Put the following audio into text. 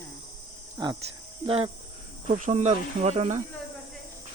আচ্ছা, যাই হোক, খুব সুন্দর ঘটনা।